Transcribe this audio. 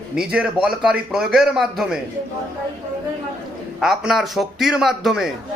নিজের বলকারী প্রয়োগের মাধ্যমে, আপনার শক্তির মাধ্যমে।